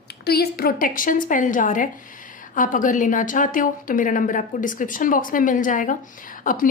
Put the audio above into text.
तो ये protection spell jar है, आप अगर लेना चाहते हो तो मेरा नंबर आपको डिस्क्रिप्शन बॉक्स में मिल जाएगा। अपने।